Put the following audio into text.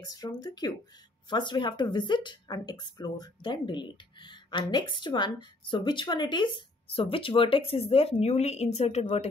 From the queue. First we have to visit and explore, then delete. And next one, so which one it is? So which vertex is there? Newly inserted vertex.